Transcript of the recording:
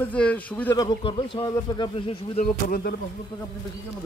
যে সুবিধাটা ভোগ করবেন, 6,000 টাকা আপনি সেই সুবিধা ভোগ করবেন, তাহলে 5,000 টাকা আপনি বেশি কেন?